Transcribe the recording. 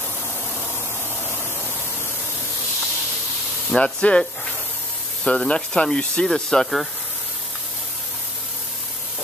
And that's it. So the next time you see this sucker,